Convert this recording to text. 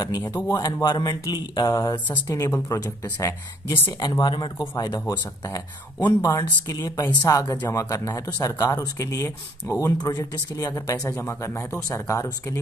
करनी है तो वो environmentally sustainable projects है जिससे एनवायरनमेंट को फायदा हो सकता है। उन बॉन्ड्स के लिए पैसा अगर जमा करना है तो सरकार उसके लिए, उन प्रोजेक्ट्स के लिए अगर पैसा जमा करना है तो सरकार उसके लिए।